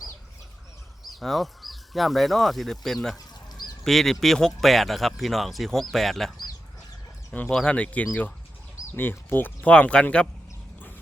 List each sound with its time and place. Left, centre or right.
1.1 s speech: centre
7.4 s speech: centre
9.0 s speech: left